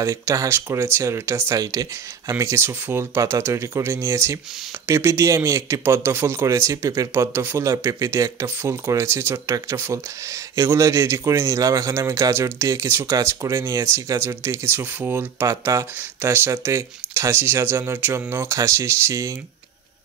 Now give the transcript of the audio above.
আরেকটা হাঁস করেছি, আর ওইটা সাইডে আমি কিছু ফুল পাতা তৈরি করে নিয়েছি। পেঁপে দিয়ে আমি একটি পদ্ম ফুল করেছি, পেঁপের পদ্ম ফুল আর পেঁপে দিয়ে একটা ফুল করেছি, ছোট্ট একটা ফুল। এগুলো রেডি করে নিলাম। এখন আমি গাজর দিয়ে কিছু কাজ করে নিয়েছি। গাজর দিয়ে কিছু ফুল পাতা, তার সাথে খাসি সাজানোর জন্য খাসির শিং।